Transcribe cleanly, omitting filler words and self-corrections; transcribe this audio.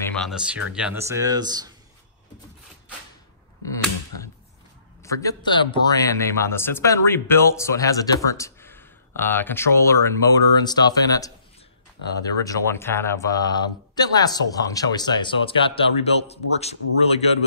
Name on this here again. This is, I forget the brand name on this. It's been rebuilt, so it has a different controller and motor and stuff in it. The original one kind of didn't last so long, shall we say. So it's got rebuilt, works really good.